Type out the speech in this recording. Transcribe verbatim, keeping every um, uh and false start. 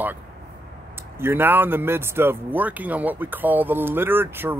You're now in the midst of working on what we call the literature.